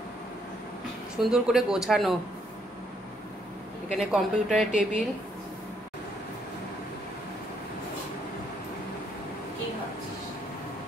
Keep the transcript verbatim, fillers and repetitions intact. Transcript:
সুন্দর করে গোছানো। এখানে কম্পিউটারের টেবিল। কি ভাবছিস?